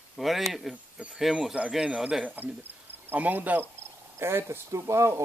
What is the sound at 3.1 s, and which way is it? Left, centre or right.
Speech, right.